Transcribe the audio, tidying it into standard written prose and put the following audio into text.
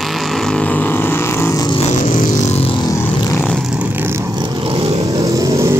(no speech)